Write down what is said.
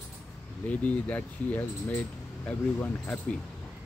lady that she has made everyone happy.